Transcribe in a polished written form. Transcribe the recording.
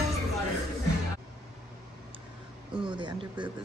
Ooh, the underboob is